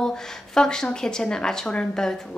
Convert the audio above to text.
Functional kitchen that my children both